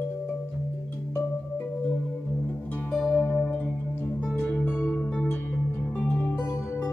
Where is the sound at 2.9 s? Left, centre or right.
Centre.